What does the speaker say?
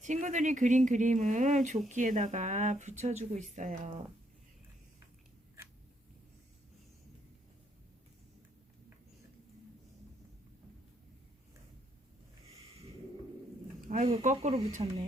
친구들이 그린 그림을 조끼에다가 붙여주고 있어요. 아이고, 거꾸로 붙였네.